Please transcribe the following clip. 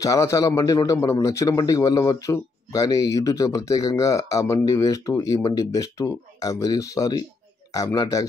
చాలా చాలా మండీలు ఉంటాయి, మనం నచ్చిన మండికి వెళ్ళవచ్చు. కానీ యూట్యూబ్ ఛానల్ ప్రత్యేకంగా ఆ మండి వేస్ట్, ఈ మండి best. I'm very sorry, I'm not.